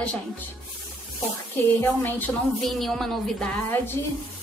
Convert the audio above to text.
Gente? Porque realmente eu não vi nenhuma novidade.